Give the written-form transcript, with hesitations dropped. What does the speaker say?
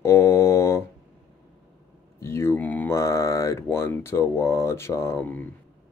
Or you might want to watch.